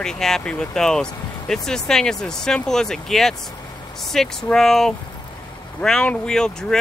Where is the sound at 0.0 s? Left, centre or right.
Centre.